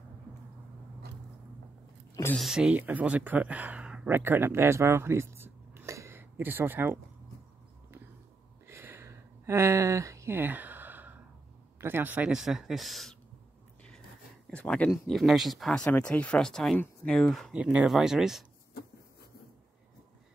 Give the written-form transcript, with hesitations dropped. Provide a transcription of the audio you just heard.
Just to see, I've also put red curtain up there as well. I need to sort out. Yeah. Nothing else to say this wagon, even though she's passed MOT first time, no, even no advisories.